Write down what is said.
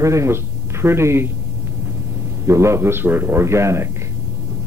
Everything was pretty, you'll love this word, organic.